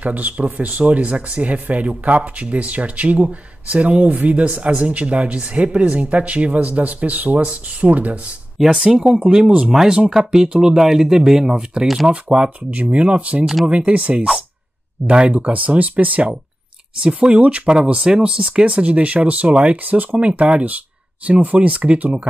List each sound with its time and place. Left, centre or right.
0.0 s speech: right
8.6 s speech: centre
9.7 s speech: centre
11.5 s speech: right
15.5 s speech: right
20.2 s speech: right